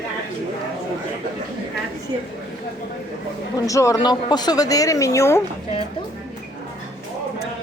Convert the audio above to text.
Grazie. Buongiorno, posso vedere il menu? Certo.